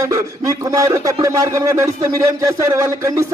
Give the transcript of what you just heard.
మీ కుమారుడు తప్పుడు మార్గంలో నడిస్తే మీరేం చేస్తారు? వాళ్ళని ఖండిస్తారు.